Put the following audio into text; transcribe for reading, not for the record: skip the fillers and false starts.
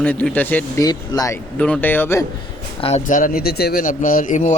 দুইটা shade, deep light দুটোটাই হবে। আর যারা নিতে চাইবেন আপনার ইমো।